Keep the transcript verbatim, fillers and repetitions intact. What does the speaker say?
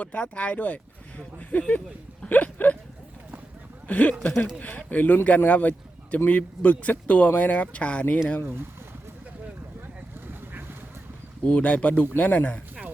ท้าทายด้วย ไปลุ้นกันครับว่าจะมีบึกสักตัวไหมนะครับ ชานี้นะครับผม อู้ได้ปลาดุกนั่นน่ะนะ